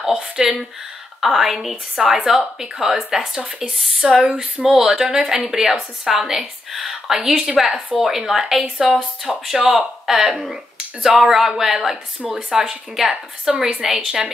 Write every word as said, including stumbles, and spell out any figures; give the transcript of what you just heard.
Often I need to size up because their stuff is so small. I don't know if anybody else has found this. I usually wear a four in like ASOS, Topshop, um, Zara. I wear like the smallest size you can get, but for some reason H and M